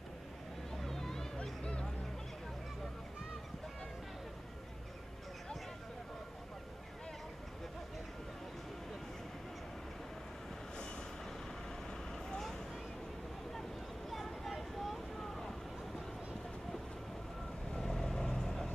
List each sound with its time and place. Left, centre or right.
0.7 s vehicle: centre
1.6 s music: left
11.9 s vehicle: centre
14.1 s vehicle: centre
17.7 s vehicle: centre